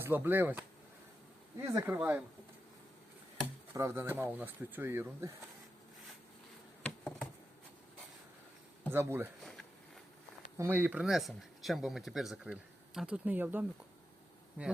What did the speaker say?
Злобливость. І закриваємо. Правда, нема у нас тут цієї ерунди. Забули. Ну, ми її принесемо. Чим би ми тепер закрили? А тут не є в домику. Ні.